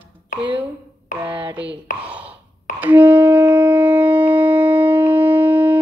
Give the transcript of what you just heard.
2, ready.